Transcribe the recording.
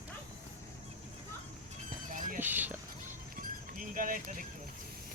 Pink কালারটা দেখতে পাচ্ছি।